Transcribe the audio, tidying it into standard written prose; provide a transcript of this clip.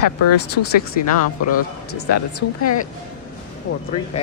Peppers, $2.69 for the, is that a 2-pack or a 3-pack?